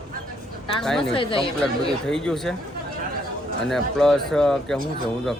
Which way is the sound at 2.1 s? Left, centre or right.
Centre.